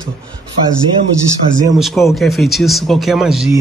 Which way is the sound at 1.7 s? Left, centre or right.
Centre.